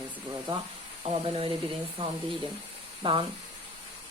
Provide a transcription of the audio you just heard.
Burada. Ama ben öyle bir insan değilim. Ben